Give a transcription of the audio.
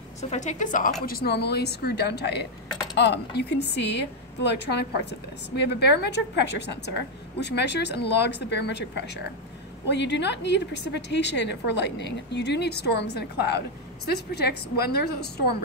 So if I take this off, which is normally screwed down tight, you can see the electronic parts of this. We have a barometric pressure sensor, which measures and logs the barometric pressure. While you do not need precipitation for lightning, you do need storms in a cloud. So this predicts when there's a storm.